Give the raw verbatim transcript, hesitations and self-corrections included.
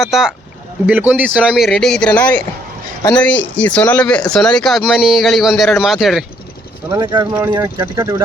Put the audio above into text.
ಮತ್ತು ಬಿಲ್ಕುಂದಿ tsunami ready ಐತ್ರಿ ನಾ ರೀ. ಅನ್ನ ರೀ, ಈ ಸೋನಾಲಿ ಸೋನಾಲಿಕಾ ಅಭಿಮಾನಿಗಳಿಗೆ ಒಂದೆರಡು ಮಾತು ಹೇಳ್ರಿ. ಸೋನಾಲಿಕಾ ಅಭಿಮಾನಿ ಕೆಟ್ಟ ಕೆಟ್ಟ.